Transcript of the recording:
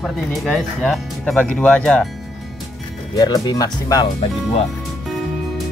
Seperti ini guys ya, kita bagi dua aja biar lebih maksimal, bagi dua.